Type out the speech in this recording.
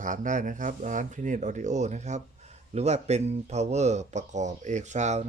ถามได้นะครับ ร้านพิเนตออดิโอนะครับ หรือว่าเป็น power ประกอบเอกซาว